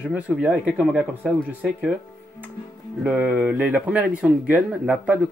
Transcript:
Je me souviens, il y a quelques mangas comme ça où je sais que la première édition de Gunnm n'a pas de